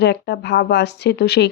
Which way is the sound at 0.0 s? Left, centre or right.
Left.